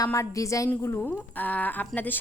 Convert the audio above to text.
আমার ডিজাইনগুলো আপনাদের।